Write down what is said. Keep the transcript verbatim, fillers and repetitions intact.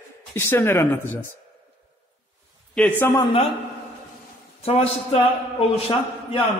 işlemleri anlatacağız. Evet, zamanla talaşlıkta oluşan yağ.